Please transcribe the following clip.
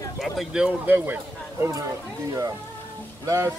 I think they're over that way. Over the last.